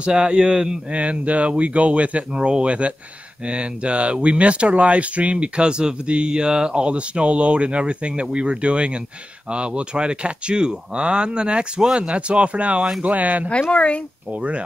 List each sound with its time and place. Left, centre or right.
0.0 s speech: right
13.6 s speech: left
14.3 s speech: right